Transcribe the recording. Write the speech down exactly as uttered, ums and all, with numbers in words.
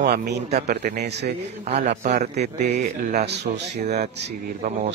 Aminta pertenece a la parte de la sociedad civil. Vamos.